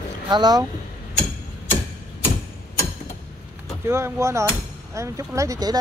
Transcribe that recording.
Alo. Chưa, em quên rồi. Em chút lấy địa chỉ đây.